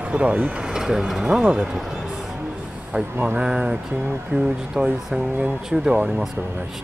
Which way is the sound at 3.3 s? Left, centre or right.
Centre.